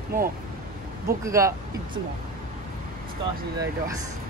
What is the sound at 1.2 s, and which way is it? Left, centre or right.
Speech, centre.